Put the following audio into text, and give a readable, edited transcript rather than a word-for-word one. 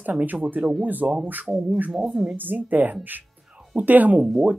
Basicamente, eu vou ter alguns órgãos com alguns movimentos internos. O termo